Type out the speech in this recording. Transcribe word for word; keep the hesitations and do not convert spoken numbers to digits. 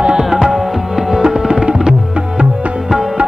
(no speech)